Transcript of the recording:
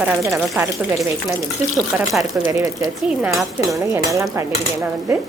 வந்து நம்ம பருப்பு கறி வைக்கலாம்னு சொல்லிட்டு சூப்பராக பருப்பு கறி வச்சாச்சு. இந்த ஆஃப்டர்நூனு என்னெல்லாம் பண்ணியிருக்கேன்னா வந்து.